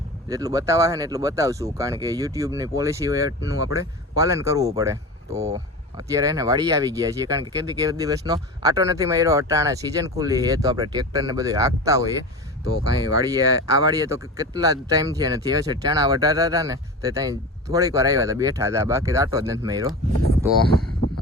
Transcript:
જેટલું બતાવવા છે ને એટલું બતાવશું, કારણ કે યુટ્યુબની પોલિસી હોય એટલું આપણે પાલન કરવું પડે. તો અત્યારે એને વાડી આવી ગયા છીએ, કારણ કે કેદી કે દિવસનો આટો નથી માર્યો. અટાણા સિઝન ખુલ્લી છે તો આપણે ટ્રેક્ટરને બધું હાંકતા હોઈએ, તો કાંઈ વાડીએ, આ વાડીએ તો કેટલા ટાઈમથી નથી હવે છે. ચણા વઢાતા હતા ને તો ત્યાં થોડીક વાર આવ્યા હતા, બેઠા હતા, બાકી આટો જ નથી માર્યો. તો.